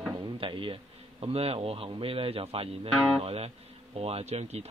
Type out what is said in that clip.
懵地嘅。咁咧，我後尾咧就發現咧，原來咧我啊將吉。